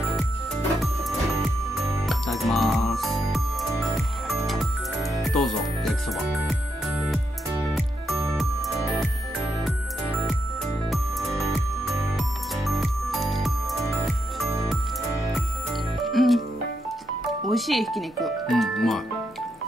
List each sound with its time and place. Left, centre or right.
2.0 s music: centre
5.1 s music: centre
7.7 s music: centre
10.9 s music: centre
16.0 s music: centre
17.5 s speech: centre